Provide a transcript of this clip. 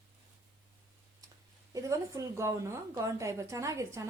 ಇದು ಒಂದು full gown type ಚೆನ್ನಾಗಿದೆ. ಚೆನ್ನಾಗಿ.